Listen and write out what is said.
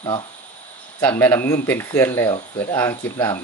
เนาะ กั้นแม่น้ำงึมเป็นเขื่อนแล้ว เกิดอ่างเก็บน้ำ